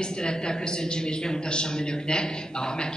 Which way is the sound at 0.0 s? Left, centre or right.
Left.